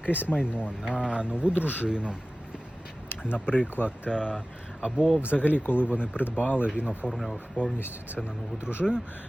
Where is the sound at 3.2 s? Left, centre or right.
Left.